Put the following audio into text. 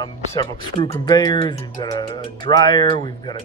Several screw conveyors, we've got a dryer, we've got a